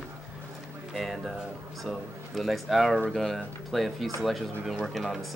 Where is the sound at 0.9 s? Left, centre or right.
Centre.